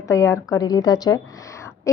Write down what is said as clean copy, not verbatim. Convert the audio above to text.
તૈયાર કરી લીધા છે.